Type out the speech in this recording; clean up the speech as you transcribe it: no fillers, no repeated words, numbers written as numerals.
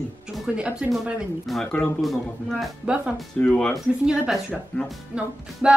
Je reconnais absolument pas la vanille. Ouais, colle un peu aux dents par contre. Ouais, bof hein. C'est vrai. Je le finirai pas celui-là. Non. Non. Bah.